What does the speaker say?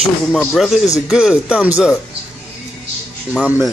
Trooper, my brother, is it good? Thumbs up. My man.